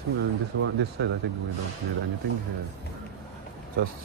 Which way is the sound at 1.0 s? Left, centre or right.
Right.